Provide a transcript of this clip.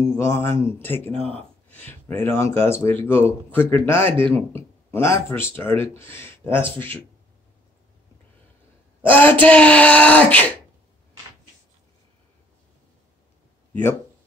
Move on, taking off. Right on, guys, way to go. Quicker than I did when I first started. That's for sure. Attack! Yep.